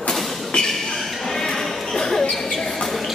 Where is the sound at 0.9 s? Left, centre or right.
Centre.